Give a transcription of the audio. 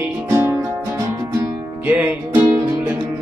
Gambling.